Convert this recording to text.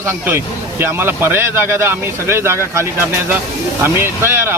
सांगतोय की आम्हाला पर्याय जागा द्या, आम्ही सगळे जागा खाली करण्याचा आम्ही तयार आहोत.